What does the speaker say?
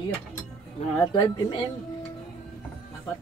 Mga 12 mm. Dapat.